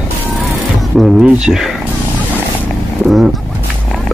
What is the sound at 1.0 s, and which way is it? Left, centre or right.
Speech, centre.